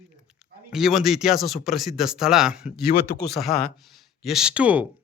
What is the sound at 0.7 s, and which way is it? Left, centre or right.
Speech, centre.